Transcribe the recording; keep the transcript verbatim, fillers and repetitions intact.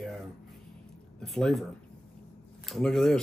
Uh, the flavor. Look at this.